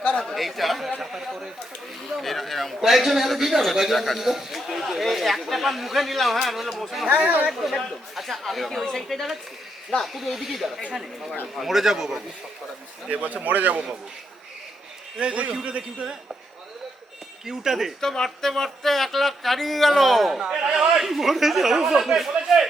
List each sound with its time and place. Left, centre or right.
0.0 s chatter: left
0.3 s speech: centre
2.0 s a sound: centre
2.8 s a man's voice: centre
7.1 s a man's voice: right
7.6 s a man's voice: centre
8.8 s speech: centre
10.0 s a man's voice: centre
13.1 s a man's voice: right
15.2 s a man's voice: right
17.4 s speech: centre
18.0 s a man's voice: centre
20.4 s speech: centre